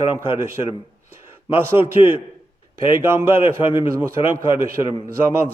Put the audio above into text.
Muhterem kardeşlerim. Nasıl ki Peygamber Efendimiz muhterem kardeşlerim zaman